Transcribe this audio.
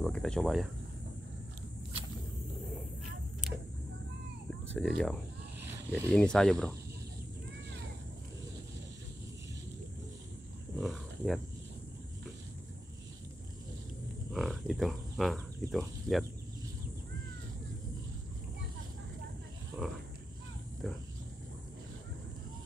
Coba kita coba ya. Saja jauh. Jadi ini saja bro. Nah, lihat. Nah, itu. Nah, itu lihat. Nah, itu.